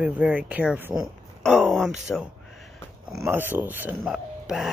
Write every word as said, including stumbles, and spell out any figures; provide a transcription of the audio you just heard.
Be very careful. Oh, I'm so, my muscles and my back.